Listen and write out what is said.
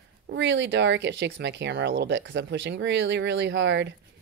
Really dark. It shakes my camera a little bit because I'm pushing really, really hard.